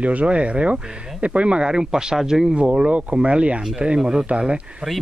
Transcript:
Aereo. Bene. E poi magari un passaggio in volo come aliante, in modo tale.